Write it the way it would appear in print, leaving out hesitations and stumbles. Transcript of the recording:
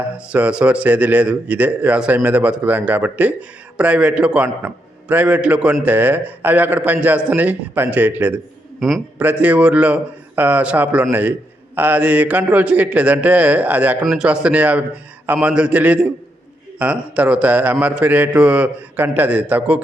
Source ఏది లేదు. ఇదే వ్యవసాయం మీద బతుకుతాం కాబట్టి ప్రైవేట్లో కొంటున్నాం. ప్రైవేట్లో కొంటే అవి ఎక్కడ పని చేస్తున్నాయి? పని చేయట్లేదు. ప్రతి ఊరిలో షాపులు ఉన్నాయి, అది కంట్రోల్ చేయట్లేదు. అంటే అది ఎక్కడి నుంచి వస్తున్నాయి ఆ మందులు తెలియదు. తర్వాత MRP rate కంటే అది తక్కువ.